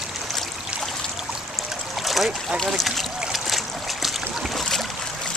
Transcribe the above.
Wait, I gotta.